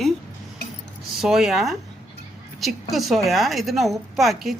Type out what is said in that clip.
Soya, ಚಿಕ್ಕ soya, ಇದನ್ನು ಉಪ್ಪಾಕಿ.